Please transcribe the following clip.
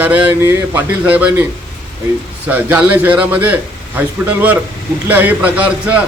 आणि पाटील साहेबांनी जालना शहरामध्ये हॉस्पिटलवर कुठल्याही प्रकारचं.